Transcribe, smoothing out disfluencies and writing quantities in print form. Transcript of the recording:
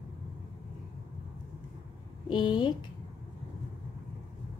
1।